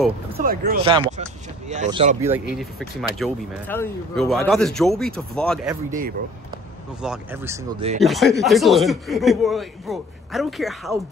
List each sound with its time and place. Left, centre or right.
0.3 s speech: right
2.3 s speech: centre
5.9 s speech: right
7.0 s speech: centre